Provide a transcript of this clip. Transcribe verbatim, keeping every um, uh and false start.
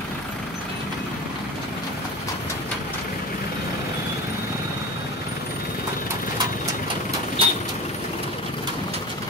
(no speech)